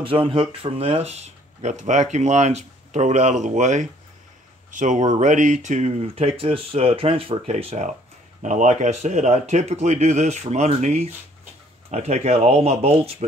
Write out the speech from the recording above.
Unhooked from this. Got the vacuum lines thrown out of the way. So we're ready to take this transfer case out. Now, like I said, I typically do this from underneath. I take out all my bolts but